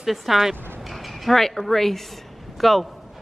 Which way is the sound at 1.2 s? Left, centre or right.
Centre.